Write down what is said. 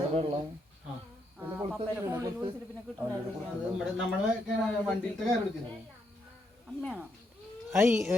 വെള്ളം. നമ്മുടെ വണ്ടിയിലത്തെ കാര്യം എടുക്കുന്നത്. അമ്മയാണോ?